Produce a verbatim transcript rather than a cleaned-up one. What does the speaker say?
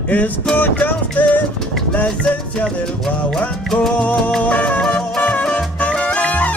Escucha usted la esencia del guaguancó.